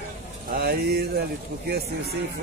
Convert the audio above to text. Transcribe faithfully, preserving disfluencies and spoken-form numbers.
Aí, Zelito, porque assim, se